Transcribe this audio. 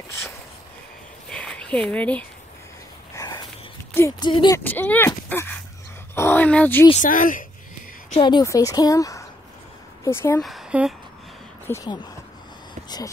Okay, ready? Oh, MLG, son. Should I do a face cam? Face cam? Huh? Face cam. Should I